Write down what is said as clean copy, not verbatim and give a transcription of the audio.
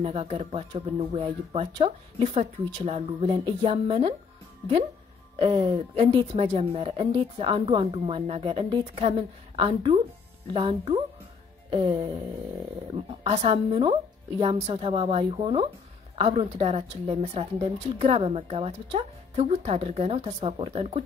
ብንነጋገርባቸው፣ ብንወያይባቸው ሊፈቱ ይችላሉ ብለን እያመንን ግን እንዴት መጀመር፣ እንዴት አንዱ አንዱ ማናገር፣ እንዴት ከምን አንዱ ለአንዱ አሳምኖ ያም ሰው ተባባሪ ሆኖ አብሮን ትዳራችን ላይ መስራት እንደሚችል ግራ በመጋባት ብቻ ትውት አድርገነው ተስፋ ቆርጠን ቁጭ።